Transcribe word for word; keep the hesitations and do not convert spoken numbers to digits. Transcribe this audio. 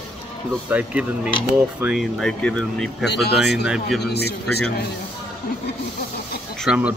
Look, they've given me morphine, they've given me pethidine, they've given me friggin' tramadol.